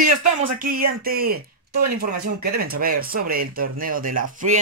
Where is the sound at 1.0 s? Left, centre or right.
Right.